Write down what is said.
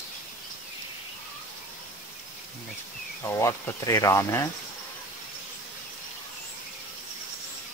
Deci aoa după trei rame.